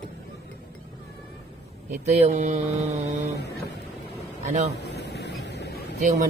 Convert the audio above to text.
Ito yung ano, ito yung.